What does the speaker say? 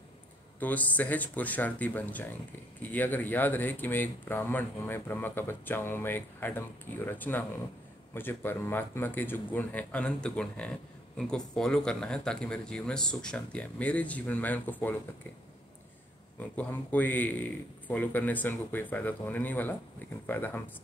तो सहज पुरुषार्थी बन जाएंगे कि ये अगर याद रहे कि मैं एक ब्राह्मण हूँ, मैं ब्रह्मा का बच्चा हूँ, मैं एक एटम की रचना हूँ, मुझे परमात्मा के जो गुण हैं, अनंत गुण हैं, उनको फॉलो करना है ताकि मेरे जीवन में सुख शांति आए। मेरे जीवन में उनको फॉलो करके, उनको हम कोई फॉलो करने से उनको कोई फ़ायदा तो होने नहीं वाला, लेकिन फ़ायदा हम।